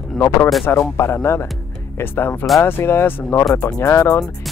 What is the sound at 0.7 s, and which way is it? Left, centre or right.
Speech, left.